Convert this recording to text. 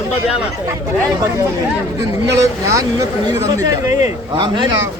ഇത് നിങ്ങൾ, ഞാൻ നിങ്ങൾക്ക് മീൻ തന്നില്ല. ഞാൻ മീനാ.